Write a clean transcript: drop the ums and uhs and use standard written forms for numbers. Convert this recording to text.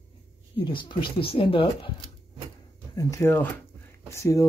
You just push this end up until you see those.